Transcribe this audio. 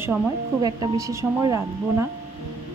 সময়, খুব একটা বেশি সময় রাখবো না।